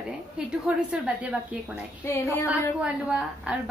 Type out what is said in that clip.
সেইটো খৰচৰ বাদে বাকী একো নাই। থকা, খোৱা লোৱা আৰু।